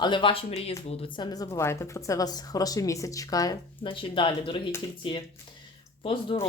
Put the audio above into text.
Але ваші мрії збудуться, не забувайте про це, вас хороший місяць чекає. Значить, далі, дорогі тільці, по здоров'ю.